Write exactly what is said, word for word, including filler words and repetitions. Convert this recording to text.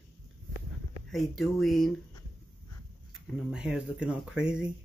How you doing? I know my hair's looking all crazy.